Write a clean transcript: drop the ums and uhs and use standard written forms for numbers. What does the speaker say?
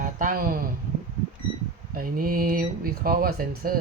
ตั้ง ไอ้นี่วิเคราะห์ว่าเซนเซอร์